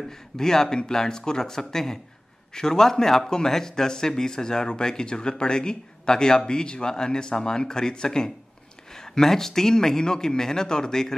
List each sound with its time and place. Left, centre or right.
0.4 s a man's voice: centre